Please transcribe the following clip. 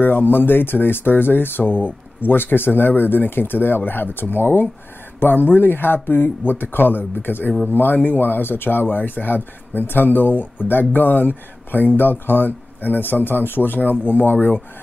On Monday, today's Thursday, so worst case scenario, it didn't came today, I would have it tomorrow. But I'm really happy with the color because it reminded me when I was a child where I used to have Nintendo with that gun, playing Duck Hunt, and then sometimes switching up with Mario.